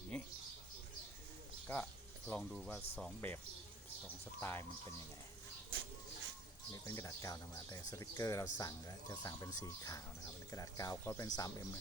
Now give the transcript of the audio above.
นี้ ก็ลองดูว่า2แบบ2สไตล์มันเป็นยังไง นี่เป็นกระดาษกาวธรรมดาแต่สติกเกอร์เราสั่งก็จะสั่งเป็นสีขาวนะครับอันนี้กระดาษกาวก็เป็น 3M.